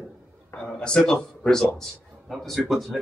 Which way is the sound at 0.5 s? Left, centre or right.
Centre.